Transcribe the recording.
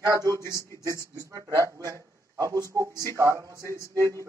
जो जिसमें ट्रैप हुए हैं, हम उसको किसी कारणों से इसलिए नहीं।